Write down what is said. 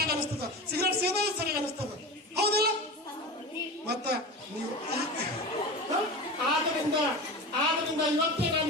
ಅನಿಸ್ತದ, ಸಿಗರೇಟ್ ಸೇದೋದು ಸರಿಯಾಗಿ ಅನಿಸ್ತದ, ಹೌದಿಲ್ಲ? ಮತ್ತ ನೀವು ಆದ್ರಿಂದ ಇವತ್ತೇ ನಾನು.